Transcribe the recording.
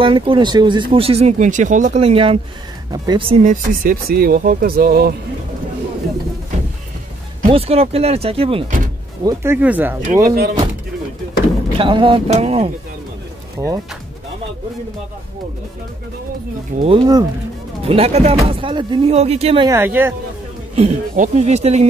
Ko'rinishi o'zingiz ko'rishingiz mumkin. Chexolda qilingan. Pepsi, Mepsi, Sepsi va hokazo. Mo's korobkalari aka buni. O'ta go'zal. Bo'ldi. Tamom, tamom. Xo'p. Damas bir minut bo'ldi. Bo'ldi. Bunaqa Damas hali dunyoga kelmagan aka. 65 talik.